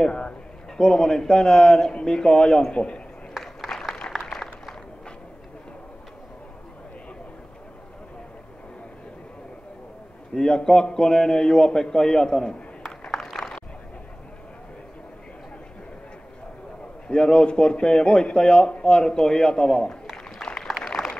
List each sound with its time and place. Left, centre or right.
0.7 s a man's voice: left
2.7 s speech: left
3.7 s applause: left
4.3 s a sound: centre
10.3 s a man's voice: left
17.1 s a man's voice: left
20.7 s a sound: centre